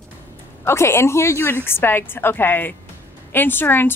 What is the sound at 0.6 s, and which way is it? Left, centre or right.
A woman's voice, left.